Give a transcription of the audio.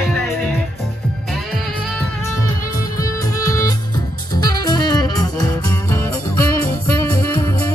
Lady.